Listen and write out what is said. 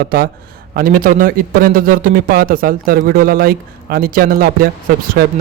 आता. आणि मित्रांनो, इथपर्यंत जर तुम्ही पाहत असाल तर व्हिडिओला लाईक आणि चॅनलला आपल्या सबस्क्राईब.